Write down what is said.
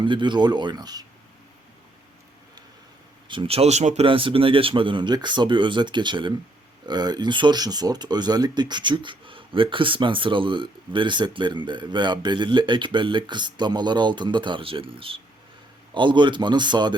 Bir rol oynar. Şimdi çalışma prensibine geçmeden önce kısa bir özet geçelim. Insertion sort özellikle küçük ve kısmen sıralı veri setlerinde veya belirli ek bellek kısıtlamaları altında tercih edilir. Algoritmanın sade.